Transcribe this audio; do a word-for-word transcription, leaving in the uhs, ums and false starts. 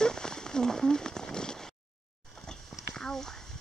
Mm-hmm. Ow.